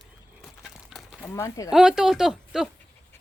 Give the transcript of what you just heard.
엄마한테 가. 또, 또, 또.